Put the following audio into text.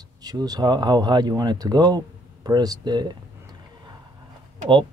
Choose how high you want it to go. Press the up.